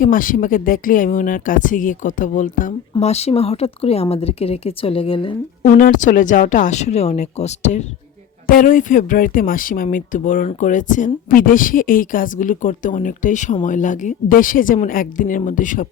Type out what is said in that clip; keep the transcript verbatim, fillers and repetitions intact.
মাসিমাকে দেখলেই আমি ওনার কাছে গিয়ে কথা বলতাম। মাসিমা হঠাৎ করে আমাদেরকে রেখে চলে গেলেন। ওনার চলে যাওয়াটা আসলে অনেক কষ্টের। তেরোই ফেব্রুয়ারিতে মাসিমা মৃত্যুবরণ করেছেন। বিদেশে এই কাজগুলো করতে অনেকটাই সময় লাগে, দেশে যেমন একদিনের মধ্যে সব।